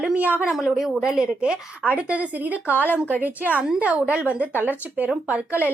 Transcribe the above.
வலிமையாக நம்மளுடைய உடல் இருக்கு. அடுத்தது சிறிது காலம் கழிச்சு அந்த உடல் வந்து தளர்ச்சி பெறும், பற்கள்.